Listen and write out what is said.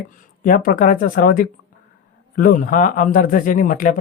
या प्रकाराचा सर्वाधिक लोन हा आमदार धस यांनी म्हटल्या.